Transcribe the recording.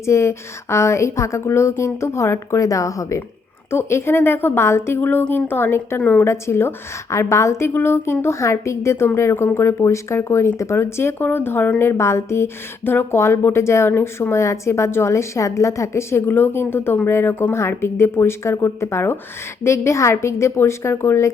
যে এই ফাঁকাগুলোও কিন্তু ভরাট করে দেওয়া হবে। তো এখানে দেখো বালতিগুলোও কিন্তু অনেকটা নোংরা ছিল, আর বালতিগুলোও কিন্তু হারপিক দিয়ে তোমরা এরকম করে পরিষ্কার করে নিতে পারো। যে কোনো ধরনের বালতি, ধরো কল বটে যায় অনেক সময় আছে বা জলের শ্যাদলা থাকে, সেগুলোও কিন্তু তোমরা এরকম হারপিক দিয়ে পরিষ্কার করতে পারো। দেখবে হারপিক দিয়ে পরিষ্কার করলে।